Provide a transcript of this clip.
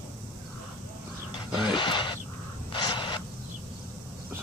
Alright.